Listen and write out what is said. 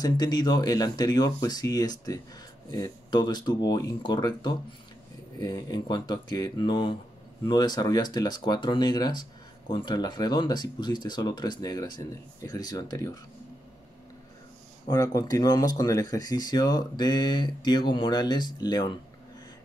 Entendido. El anterior, pues sí, todo estuvo incorrecto en cuanto a que no desarrollaste las cuatro negras contra las redondas y pusiste solo tres negras en el ejercicio anterior. Ahora continuamos con el ejercicio de Diego Morales León.